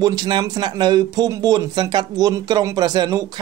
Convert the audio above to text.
ឆ្នាំស្នាក់នៅភូមិ4សង្កាត់4ក្រុងព្រះសីហនុ។